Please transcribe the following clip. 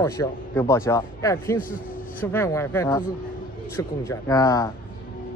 报销。都报销。哎，平时吃饭晚饭都是吃公家的。啊。